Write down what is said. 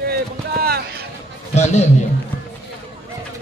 Valerio.